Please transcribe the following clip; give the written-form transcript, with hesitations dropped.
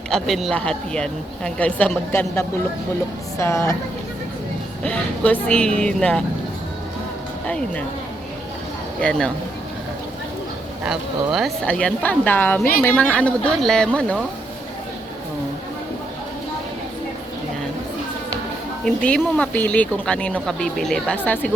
Upin lahat yan hanggang sa magkanda bulok-bulok sa kusina. Ay na. Yan o. Tapos, ayan pa, ang dami. May mga ano doon, lemon, no? Oh. Ayan. Hindi mo mapili kung kanino ka bibili. Basta siguro.